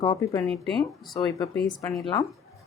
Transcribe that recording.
Copy பண்ணிட்டேன். So இப்போ paste பண்ணிடலாம்.